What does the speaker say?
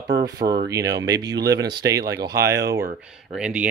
For, you know, maybe you live in a state like Ohio or Indiana.